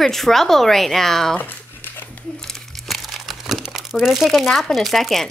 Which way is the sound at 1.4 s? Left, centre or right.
Left.